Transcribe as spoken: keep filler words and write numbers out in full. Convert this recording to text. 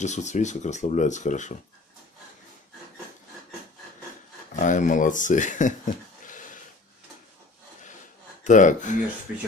Трясутся, видите, как расслабляются хорошо. Ай, молодцы. Так.